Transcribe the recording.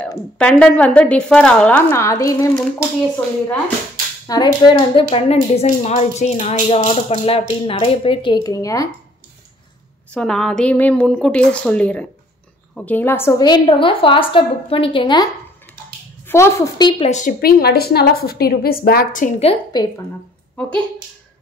Pendant வந்து differ ஆகலாம். நான் அதையுமே முன்கூட்டியே சொல்லிடுறேன். நிறைய பேர் வந்து பெண்டன்ட் டிசைன் மாறிச்சு, நான் இதை ஆர்டர் பண்ணல அப்படின்னு நிறைய பேர் கேட்குறீங்க. ஸோ நான் அதையுமே முன்கூட்டியே சொல்லிடுறேன். ஓகேங்களா? ஸோ வேண்டவங்க ஃபாஸ்ட்டாக புக் பண்ணிக்கோங்க. 450 ப்ளஸ் ஷிப்பிங், அடிஷ்னலாக 50 ருபீஸ் பேக் செயினுக்கு பே பண்ணணும். ஓகே.